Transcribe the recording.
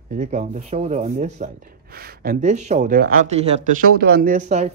Here you go, the shoulder on this side. And this shoulder, after you have the shoulder on this side,